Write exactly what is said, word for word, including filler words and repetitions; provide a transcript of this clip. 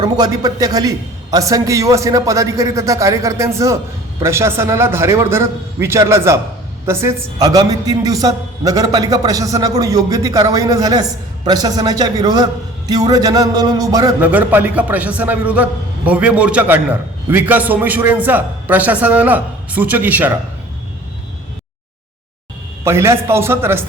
प्रमुख आधिपत्याखाली असंख्य युवासेना पदाधिकारी तथा कार्यकर्त्यांसह प्रशासनाला धारेवर धरत विचारला जाब. तसेच आगामी तीन दिवसात नगरपालिका प्रशासनाकडून योग्य ती कारवाई न झाल्यास प्रशासनाच्या विरोधात तीव्र जनआंदोलन उभारत नगरपालिका प्रशासनाविरोधात भव्य मोर्चा काढणार. विकास सोमेश्वर यांचा प्रशासनाला सूचक इशारा. पहिल्याच पावसात रस्ते.